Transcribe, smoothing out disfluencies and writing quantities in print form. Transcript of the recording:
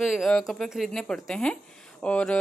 कपड़े खरीदने पड़ते हैं। और।